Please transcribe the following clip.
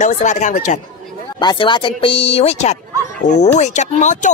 ដូរសេវាទៅខាងវិចិត្រ បាទ សេវាចេញពីវិចិត្រ អូ វិចិត្រមកចូល។